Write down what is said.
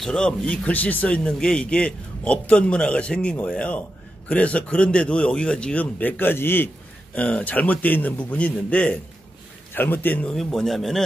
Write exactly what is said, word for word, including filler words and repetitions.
처럼 이 글씨 써 있는 게 이게 없던 문화가 생긴 거예요. 그래서 그런데도 여기가 지금 몇 가지 어, 잘못되어 있는 부분이 있는데, 잘못되어 있는 부분이 뭐냐면은.